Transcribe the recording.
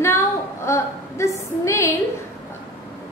Now the snail.